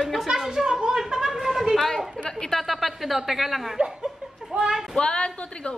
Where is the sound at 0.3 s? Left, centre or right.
Centre.